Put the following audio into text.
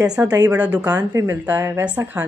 जैसा दही बड़ा दुकान पे मिलता है वैसा खाना।